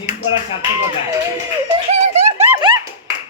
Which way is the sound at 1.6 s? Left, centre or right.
Right.